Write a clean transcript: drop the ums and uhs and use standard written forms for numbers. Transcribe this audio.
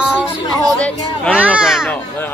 I'll hold it. No, no, no, Brian, no.